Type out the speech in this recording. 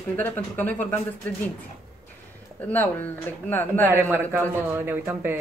Desprindere, pentru că noi vorbeam despre dinți. Da, remarcam, ne uitam pe